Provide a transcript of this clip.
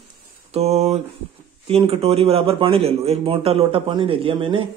तो 3 कटोरी बराबर पानी ले लो। एक मोटा लोटा पानी ले लिया मैंने।